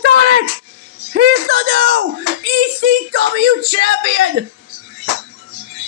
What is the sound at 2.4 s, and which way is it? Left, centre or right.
Speech, right.